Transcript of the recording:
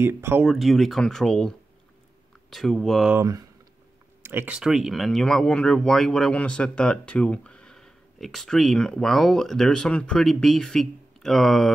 Power duty control to extreme, and you might wonder why would I want to set that to extreme. Well, there's some pretty beefy